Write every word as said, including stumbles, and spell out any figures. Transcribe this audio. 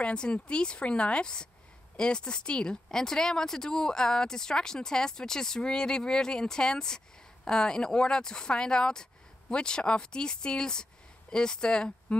In these three knives is the steel. And today I want to do a destruction test, which is really, really intense, uh, in order to find out which of these steels is the